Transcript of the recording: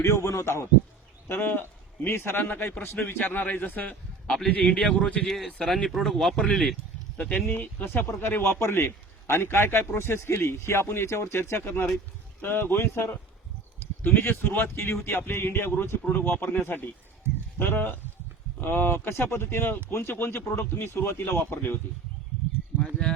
Video बनवत आहोत. तर मी सरांना काही प्रश्न विचारणार आहे. जसं आपले जे इंडिया ग्रोचे जे सरांनी प्रोडक्ट वापरलेले, तर त्यांनी कशा प्रकारे वापरले आणि काय काय प्रोसेस केली, ही आपण याच्यावर चर्चा करणार आहे. तर गोविंद सर, तुम्ही जे सुरुवात केली होती आपले इंडिया ग्रोचे प्रोडक्ट वापरण्यासाठी, तर कशा पद्धतीनं कोणते कोणते प्रोडक्ट तुम्ही सुरुवातीला वापरले होते? माझ्या.